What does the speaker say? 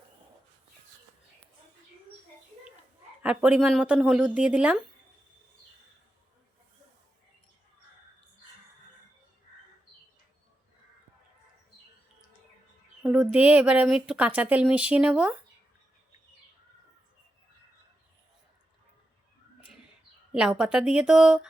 আর পরিমাণ মতন হলুদ দিয়ে দিলাম। হলুদ দিয়ে এবার আমি একটু কাঁচা তেল মিশিয়ে নেব। লাউ পাতা দিয়ে তো